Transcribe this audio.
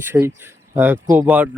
সেই কোবার।